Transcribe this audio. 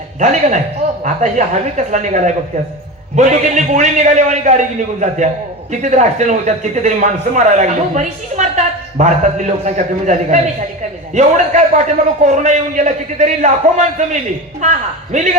झाली का नाही? हो. आता ही हवी कसला निघालाय बघत्यास, बंदुकीतली गोळी निघाली आणि गाडी निघून जात्या. हो. कितीतरी ॲक्सिडेंट होत्यात, कितीतरी माणसं मारायला लागली. अहो, बरीचशीच मरतात. भारतातली लोकसंख्या कमी झाली का नाही? कमी झाली, कमी झाली. एवढंच काय, पाठीमागं कोरोना येऊन गेला, कितीतरी लाखो माणसं मेली. हा हा मेली.